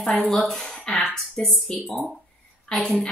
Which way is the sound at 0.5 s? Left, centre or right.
Centre.